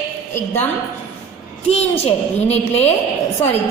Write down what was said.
એકદમ થીન છે. થીન એટલે, સોરી.